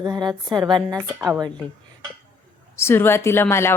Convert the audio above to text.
घरात सर्वांनाच आवडले. सुरुवातीला मला.